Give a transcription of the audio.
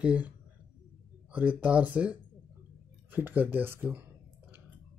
के और ये तार से फिट कर दिया इसको।